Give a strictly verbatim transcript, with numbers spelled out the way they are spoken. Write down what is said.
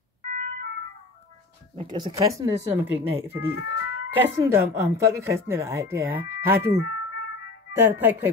Altså kristendom, det sidder man griner af, fordi kristendom, om folk er kristne eller ej, det er, har du, der er prik, prik,